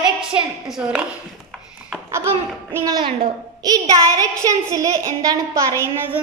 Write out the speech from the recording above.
അപ്പം നിങ്ങൾ കണ്ടോ ഈ ഡയറക്ഷൻസിൽ എന്താണ് പറയുന്നത്.